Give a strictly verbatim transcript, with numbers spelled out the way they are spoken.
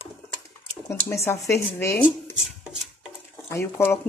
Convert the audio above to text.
Quando começar a ferver, aí eu coloco.